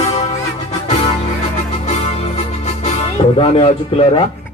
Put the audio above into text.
ప్రధాన యాజకులారా,